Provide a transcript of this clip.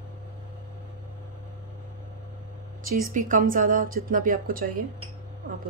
चीज़ भी कम ज़्यादा जितना भी आपको चाहिए आप।